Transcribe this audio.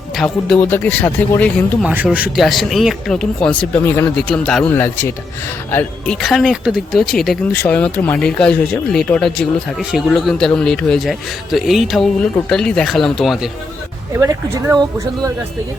ঠাকুর দেবতাকে সাথে করে কিন্তু মা সরস্বতী আসছেন। এই একটা নতুন কনসেপ্ট আমি এখানে দেখলাম, দারুণ লাগছে এটা। আর এখানে একটা দেখতে পাচ্ছি, এটা কিন্তু সবেমাত্র মাটির কাজ হয়েছে। লেট অর্ডার যেগুলো থাকে সেগুলো কিন্তু এরকম লেট হয়ে যায়। তো এই ঠাকুরগুলো টোটালি দেখালাম তোমাদের। এবার একটু জেনে নেবো প্রশান্তদার কাছ থেকে।